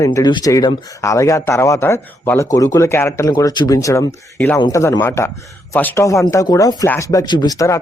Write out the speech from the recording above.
Introduce చేయడం, అలాగే ఆ తర్వాత వాళ్ళ కొడుకుల క్యారెక్టర్ని కూడా చూపించడం, ఇలా ఉంటదన్నమాట. ఫస్ట్ హాఫ్ అంతా కూడా ఫ్లాష్ బ్యాక్ చూపిస్తారు. ఆ